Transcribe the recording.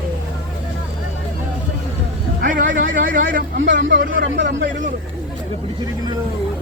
1000 1000 1000 1000 1000 50 50 100 50 50 200. ഇത് പിടിച്ചിരിക്കുന്നത്.